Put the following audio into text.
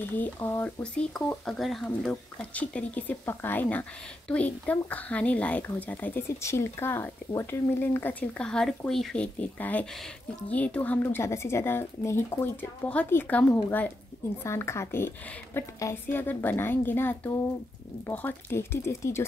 हैं और उसी को अगर हम लोग अच्छी तरीके से पकाए ना तो एकदम खाने लायक हो जाता है। जैसे छिलका, वाटरमेलन का छिलका हर कोई फेंक देता है, ये तो हम लोग ज़्यादा से ज़्यादा नहीं, कोई बहुत ही कम होगा इंसान खाते, बट ऐसे अगर बनाएंगे ना तो बहुत टेस्टी टेस्टी जो।